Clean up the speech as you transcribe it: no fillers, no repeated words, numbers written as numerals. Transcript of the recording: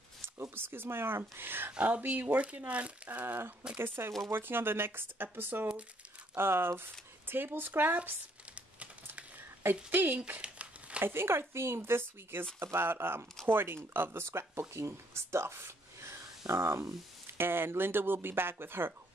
Oops, excuse my arm. I'll be working on, like I said, we're working on the next episode of Table Scraps. I think our theme this week is about hoarding of the scrapbooking stuff. And Linda will be back with her.